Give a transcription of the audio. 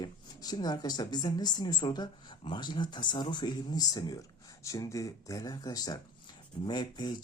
Şimdi arkadaşlar bizden ne isteniyor soruda? Marjinal tasarruf eğilimini isteniyor. Şimdi değerli arkadaşlar, MPC.